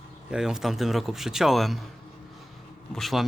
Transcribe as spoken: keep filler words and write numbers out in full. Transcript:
Ja ją w tamtym roku przyciąłem, bo szła